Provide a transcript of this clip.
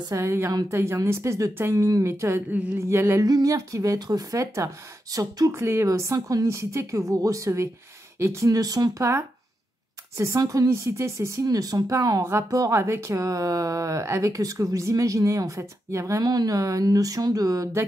Il y a un espèce de timing, mais il y a la lumière qui va être faite sur toutes les synchronicités que vous recevez et qui ne sont pas, ces synchronicités, ces signes ne sont pas en rapport avec ce que vous imaginez en fait. Il y a vraiment une notion.